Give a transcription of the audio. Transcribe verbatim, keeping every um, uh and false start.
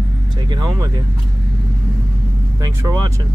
Take it home with you. Thanks for watching.